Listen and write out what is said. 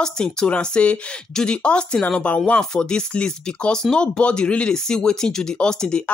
Austin to am say Judy Austin na number one for this list because nobody really dey see wetin Judy Austin dey.